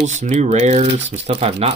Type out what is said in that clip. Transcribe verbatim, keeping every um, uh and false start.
Some new rares, some stuff I've not